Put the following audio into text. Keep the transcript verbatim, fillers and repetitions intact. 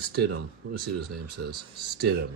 Stidham. Let me see what his name says. Stidham.